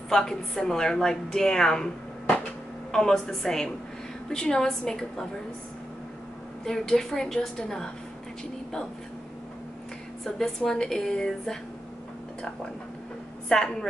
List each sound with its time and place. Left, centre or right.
0.1 s a woman's voice: centre
6.6 s a woman's voice: centre
10.2 s a woman's voice: centre
13.5 s a woman's voice: centre